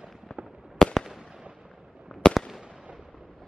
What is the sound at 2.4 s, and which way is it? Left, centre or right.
Fireworks, centre.